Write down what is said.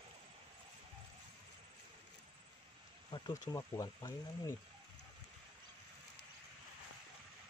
Aduh, cuma buat mainan ini.